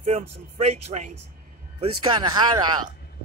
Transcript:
Film some freight trains, but it's kind of hot out.